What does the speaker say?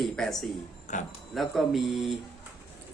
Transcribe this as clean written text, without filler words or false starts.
484 ครับ แล้วก็มี